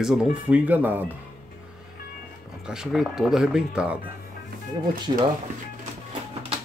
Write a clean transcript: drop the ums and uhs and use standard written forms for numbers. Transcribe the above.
Eu não fui enganado. A caixa veio toda arrebentada. Eu vou tirar.